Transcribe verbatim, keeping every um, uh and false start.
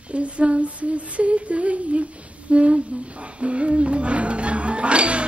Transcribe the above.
Ezan sesi değil.